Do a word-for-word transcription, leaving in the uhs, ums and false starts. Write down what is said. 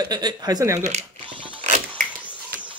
哎哎，还剩两个。